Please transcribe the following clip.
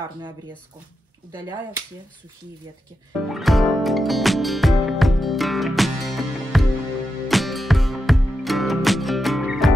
Обрезку, удаляя все сухие ветки.